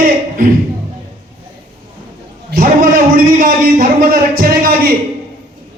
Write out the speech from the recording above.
ಧರ್ಮದ ಉಳಿವಿಗಾಗಿ, ಧರ್ಮದ ರಕ್ಷಣೆಗಾಗಿ.